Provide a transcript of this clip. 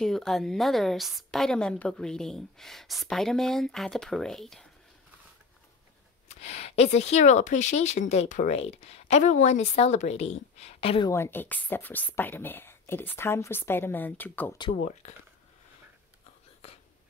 To another Spider-Man book reading, Spider-Man at the Parade. It's a Hero Appreciation Day parade. Everyone is celebrating. Everyone except for Spider-Man. It is time for Spider-Man to go to work. Oh, look.